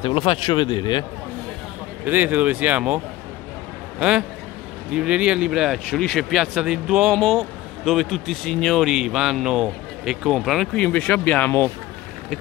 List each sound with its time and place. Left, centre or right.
0.5 s a man's voice: left
2.0 s speech: right
4.0 s a man's voice: centre
8.8 s a man's voice: centre
10.7 s speech: centre